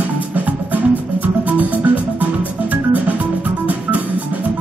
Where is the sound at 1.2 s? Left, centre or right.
Right.